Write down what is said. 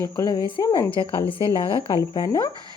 మిల్క్లో వేసి మంచిగా కలిసేలాగా కలిపాను.